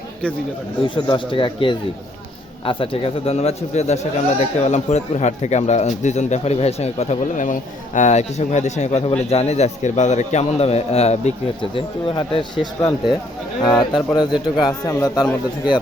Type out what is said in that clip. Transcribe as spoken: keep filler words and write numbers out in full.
KG. দুইশো দশ টাকা কেজি। আচ্ছা ঠিক আছে, ধন্যবাদ। সুপ্রিয় দর্শক, আমরা দেখতে পেলাম ফরিদপুর হাট থেকে আমরা দুজন ব্যাপারী ভাইয়ের সঙ্গে কথা বললাম এবং আহ, কৃষক ভাইদের সঙ্গে কথা বলে জানি যে আজকের বাজারে কেমন দামে আহ, বিক্রি হচ্ছে। যেহেতু হাটের শেষ প্রান্তে, আহ, তারপরে যেটুকু আছে আমরা তার মধ্যে থেকে।